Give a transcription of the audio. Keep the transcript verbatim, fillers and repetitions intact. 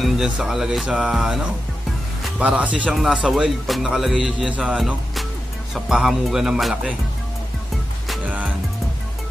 Diyan sa kalagay sa ano. Para kasi siyang nasa wild pag nakalagay siya sa ano, sa pahamugan na malaki. Yan.